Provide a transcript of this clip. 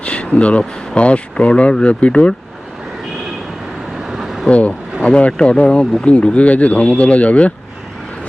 ধরো first order র্যাপিডোর। ও আবার একটা অর্ডার আমার বুকিং ঢুকে গেছে, ধর্মতলা যাবে।